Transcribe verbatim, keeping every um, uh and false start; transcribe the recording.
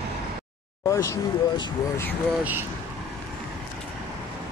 Wash, wash, wash, wash.